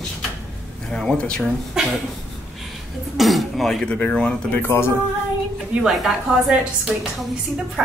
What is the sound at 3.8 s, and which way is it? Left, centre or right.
Speech, centre.